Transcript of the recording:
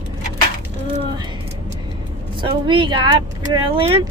So we got Brilliant.